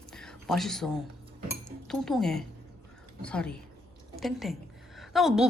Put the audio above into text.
맛있어. 통통해. 살이. 탱탱. 나 무.